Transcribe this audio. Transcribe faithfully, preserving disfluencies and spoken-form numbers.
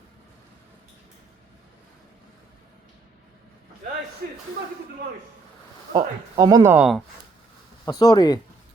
야, 씨, 신발 신고 들어가는 씨. 아, 아 맞나? 아, sorry.